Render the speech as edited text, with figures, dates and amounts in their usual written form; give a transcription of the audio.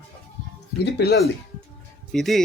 ఇది పిల్లలది. ఇది.